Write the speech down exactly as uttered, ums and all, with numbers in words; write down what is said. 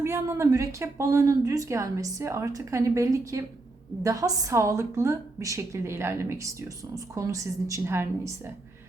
Bir yandan da mürekkep balığının düz gelmesi artık hani belli ki daha sağlıklı bir şekilde ilerlemek istiyorsunuz. Konu sizin için her neyse.